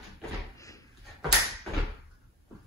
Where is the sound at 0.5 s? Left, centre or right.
Centre.